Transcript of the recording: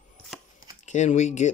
Can we get